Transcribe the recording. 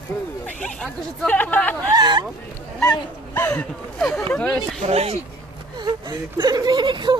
Akože celkom áno. To je sprej. Mini.